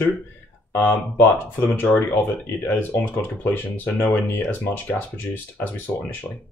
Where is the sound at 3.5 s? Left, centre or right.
Left.